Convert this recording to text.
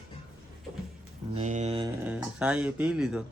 ને સાઈએ પી લીધો.